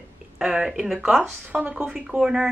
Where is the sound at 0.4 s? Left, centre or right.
Centre.